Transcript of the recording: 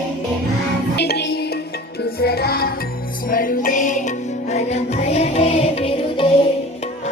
तू सदा स्मरू दे अन भय हे विरुदे.